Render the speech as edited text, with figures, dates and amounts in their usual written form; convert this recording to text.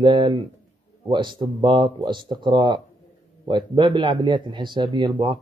واستنباط واستقراء وإتمام العمليات الحسابية المعقدة.